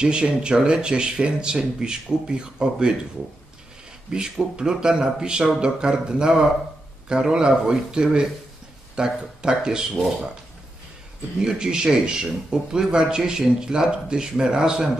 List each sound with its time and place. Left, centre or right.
0.0 s a man's voice: centre
4.1 s a man's voice: centre
11.3 s a man's voice: centre